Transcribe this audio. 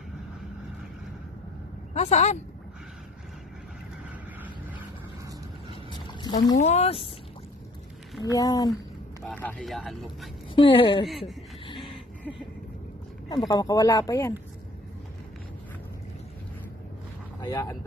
Nasaan? Bangus. Ayan. Pahahayaan mo pa. Baka makawala pa yan. Hayaan.